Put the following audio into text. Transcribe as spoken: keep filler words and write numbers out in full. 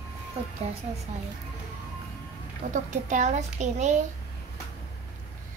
Udah selesai. Untuk detailnya seperti ini.